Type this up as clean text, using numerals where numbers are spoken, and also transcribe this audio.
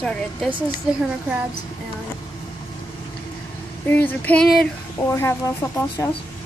Started. This is the hermit crabs, and they're either painted or have little football shells.